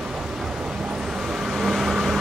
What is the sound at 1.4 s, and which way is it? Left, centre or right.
Vehicle, centre.